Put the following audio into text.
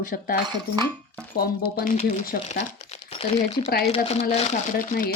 शकता, असं तुम्ही कॉम्बो पण घेऊ शकता. तर ह्याची प्राईज आता मला सापडत नाही आहे.